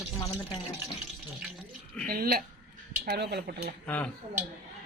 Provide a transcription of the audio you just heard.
மறந்துட்டேங்க. இல்லை, கருவேப்பிலை போட்டுடலாம். ஆ.